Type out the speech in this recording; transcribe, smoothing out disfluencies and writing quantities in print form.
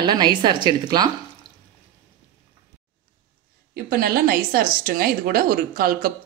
நல்லா நைஸாக அரைச்சி எடுத்துக்கலாம். இப்போ நல்லா நைஸாக அரைச்சிட்டுங்க. இது கூட ஒரு 1/4 கப்.